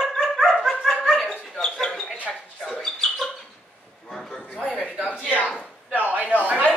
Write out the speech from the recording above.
I only have two dogs, I texted Shelby. You want a cookie? Do I have any dogs here? Yeah. No, I know.